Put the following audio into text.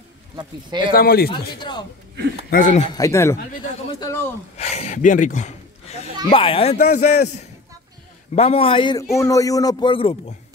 Lapicero. Estamos listos. No, eso no, ahí tenelo. ¿Cómo está el lodo? Bien rico. Vaya, entonces vamos a ir uno y uno por grupo.